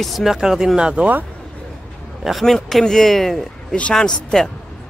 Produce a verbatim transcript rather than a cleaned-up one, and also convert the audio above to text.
السماق غادي الناظور خمين نقيم دي شحال ستة.